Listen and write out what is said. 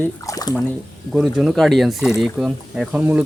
মানে গরুর জন্য কাটিয়ে আনছি। এখন মূলত।